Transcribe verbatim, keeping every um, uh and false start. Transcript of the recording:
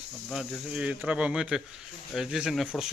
Да, дизель- і треба мити е, дизельні форсунки.